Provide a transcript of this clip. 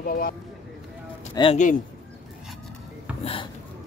Ayan, game.